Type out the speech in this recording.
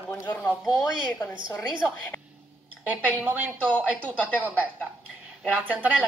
Buongiorno a voi con il sorriso. E per il momento è tutto, a te Roberta. Grazie Antonella.